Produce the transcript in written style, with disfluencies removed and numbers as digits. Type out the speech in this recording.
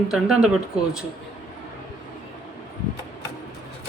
ఎంత అంటే అంత పెట్టుకోవచ్చు.